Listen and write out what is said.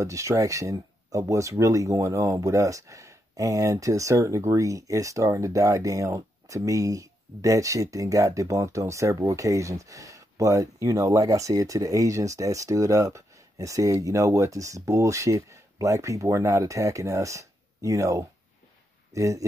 Distraction of what's really going on with us. And to a certain degree, it's starting to die down. To me, that shit then got debunked on several occasions. But, you know, like I said, to the Asians that stood up and said, you know what, this is bullshit. Black people are not attacking us. You know,